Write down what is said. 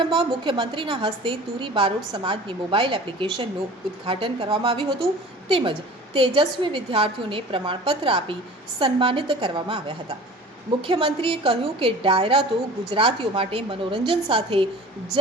કાર્યક્રમમાં મુખ્યમંત્રીના હસ્તે તુરી બારોટ સમાજની મોબાઈલ એપ્લિકેશનનું ઉદ્ઘાટન કરવામાં આવ્યું હતું, તેમજ તેજસ્વી વિદ્યાર્થીઓને પ્રમાણપત્ર આપી સન્માનિત કરવામાં આવ્યા હતા. મુખ્યમંત્રીએ કહ્યું કે ડાયરા તો ગુજરાતીઓ માટે મનોરંજન સાથે.